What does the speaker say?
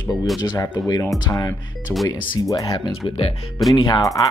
But we'll just have to wait on time to wait and see what happens with that. But anyhow, I